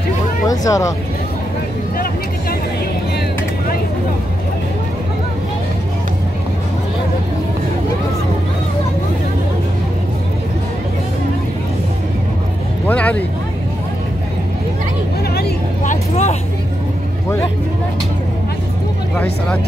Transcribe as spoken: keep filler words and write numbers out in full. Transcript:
وين زارا؟ وين علي؟ وين علي؟ بعد روح. وين؟ راح يسأل.